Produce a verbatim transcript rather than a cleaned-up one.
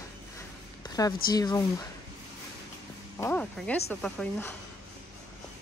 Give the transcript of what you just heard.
Prawdziwą. O, jaka gęsta ta choina.